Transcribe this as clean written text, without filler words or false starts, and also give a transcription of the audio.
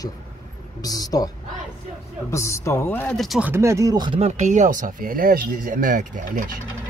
شوف بزطوه بزطوه، درتو خدمة، ديروا خدمة نقية وصافي. علاش زعما هكذا؟ علاش؟